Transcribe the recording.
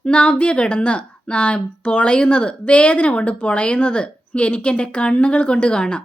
നവ്യ കിടന്ന് പൊളയുന്നത്, വേദന കൊണ്ട് പൊളയുന്നത് എനിക്കെന്റെ കണ്ണുകൾ കൊണ്ട് കാണാം.